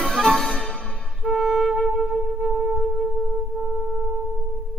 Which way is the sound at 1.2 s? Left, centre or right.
Centre.